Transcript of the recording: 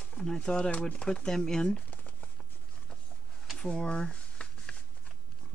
And I thought I would put them in for